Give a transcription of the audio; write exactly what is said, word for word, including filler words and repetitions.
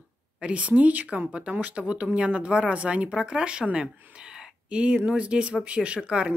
ресничкам, потому что вот у меня на два раза они прокрашены. И, ну, здесь вообще шикарно.